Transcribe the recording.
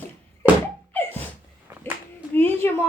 Büyüyünce.